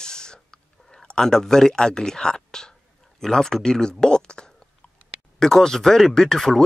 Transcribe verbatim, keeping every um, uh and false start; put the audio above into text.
And a very ugly heart. You'll have to deal with both. Because very beautiful.